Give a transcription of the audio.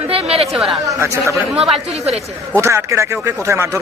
মেরেছে ওরা। আচ্ছা, তারপরে? মোবাইল চুরি করেছে। কোথায় আটকে রাখে ওকে, কোথায় মারধর?